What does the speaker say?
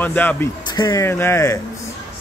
One that be tearing ass.